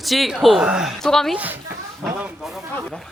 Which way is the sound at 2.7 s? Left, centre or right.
Centre.